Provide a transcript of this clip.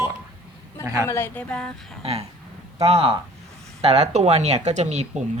มัน นะครับ ทำอะไรได้บ้างคะ ก็แต่ละตัวเนี่ยก็จะมีปุ่ม